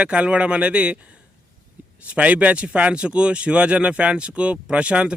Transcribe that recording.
కలవడం అనేది spy batch ఫ్యాన్స్కు, శివాజన్న ఫ్యాన్స్కు, Prashanth.